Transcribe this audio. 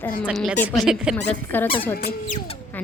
तर मग ते पण मदत करतच होते.